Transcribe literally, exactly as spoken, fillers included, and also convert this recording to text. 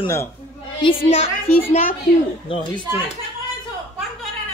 Now. He's not. He's not cool. No, he's too.